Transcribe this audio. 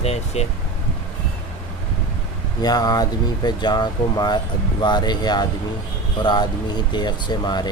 इससे। यहाँ आदमी पे जहाँ को वारे है आदमी और आदमी ही तेग से मारे।